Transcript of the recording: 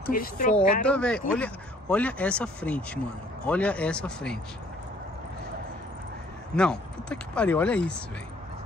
Eles foda, velho. Olha essa frente, mano. Olha essa frente. Não, puta que pariu, olha isso, velho.